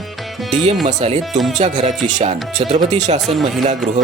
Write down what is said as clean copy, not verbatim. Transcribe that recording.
DM मसाले, तुमच्या घराची शान. छत्रपती शासन महिला गृह.